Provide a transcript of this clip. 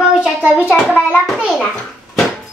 भविष्याचा विचार करायला लागतोय ना.